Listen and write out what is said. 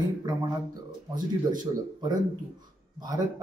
प्रमाणात पॉझिटिव्ह दर्शवलं, परंतु भारत.